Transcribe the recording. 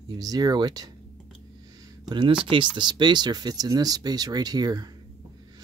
You zero it. But in this case, the spacer fits in this space right here.